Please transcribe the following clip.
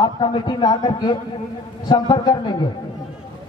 आप कमेटी में आकर के संपर्क कर लेंगे।